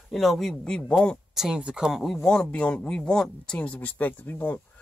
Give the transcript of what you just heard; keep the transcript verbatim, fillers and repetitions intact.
You know, we, we want teams to come. We want to be on. We want teams to respect us. We want.